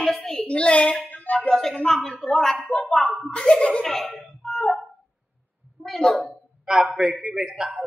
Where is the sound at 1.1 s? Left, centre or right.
Left.